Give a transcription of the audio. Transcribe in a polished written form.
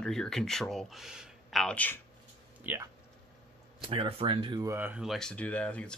Under your control. Ouch. Yeah. I got a friend who likes to do that. I think it's